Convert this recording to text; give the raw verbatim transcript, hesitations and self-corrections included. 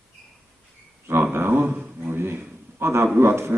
Żonę, mówi, ona była twoją.